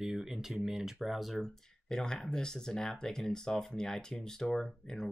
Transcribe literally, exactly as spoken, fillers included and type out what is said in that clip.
Do Intune Managed Browser. They don't have this as an app they can install from the iTunes store. It'll